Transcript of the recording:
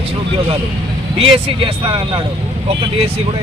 ఉద్యోగాలు. డిఎస్సి చేస్తానన్నాడు, ఒక్క డిఎస్సి కూడా.